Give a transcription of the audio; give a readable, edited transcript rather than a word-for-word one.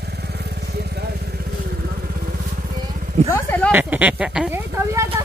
No celoso. Todavía está.